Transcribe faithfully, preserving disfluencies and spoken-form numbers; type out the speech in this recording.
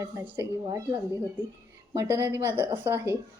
मटणाची सगळी वाट लागली होती. मटण आणि माझं असं आहे.